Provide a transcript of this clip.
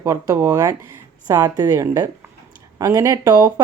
പുറത്ത് പോകാൻ സാധ്യതയുണ്ട്. അങ്ങനെ ടോപ്പ്.